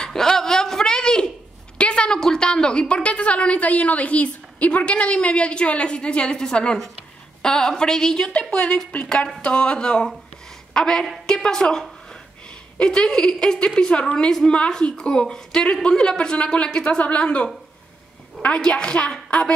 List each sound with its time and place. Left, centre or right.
0.0 s a sound: centre
1.8 s a woman's voice: left
17.0 s a woman's voice: left